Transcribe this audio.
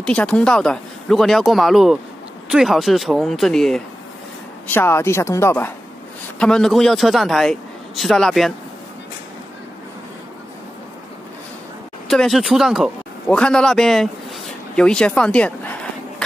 地下通道的，如果你要过马路，最好是从这里下地下通道吧。他们的公交车站台是在那边。这边是出站口，我看到那边有一些饭店。